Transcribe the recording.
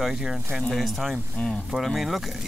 Here in 10 days' time. But I mean, look,